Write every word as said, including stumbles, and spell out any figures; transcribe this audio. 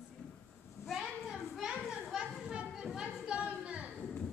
Brandon, Brandon, what happened? What's going on?